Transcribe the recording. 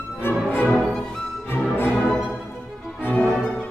(no speech)